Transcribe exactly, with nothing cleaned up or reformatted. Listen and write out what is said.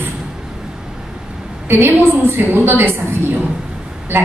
Tenemos un segundo desafío, la